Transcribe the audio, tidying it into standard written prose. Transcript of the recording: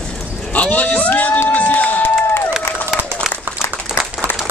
Аплодисменты, друзья!